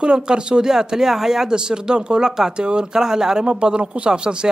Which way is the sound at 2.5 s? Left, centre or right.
Right.